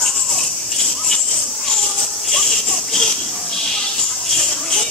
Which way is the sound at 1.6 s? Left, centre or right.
Centre.